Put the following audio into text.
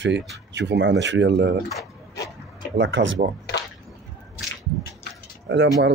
شوفوا معنا شوية la Casbah. هذا.